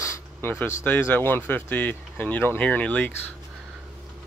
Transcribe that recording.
And if it stays at 150 and you don't hear any leaks,